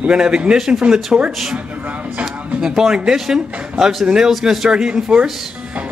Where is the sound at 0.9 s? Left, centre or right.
Centre.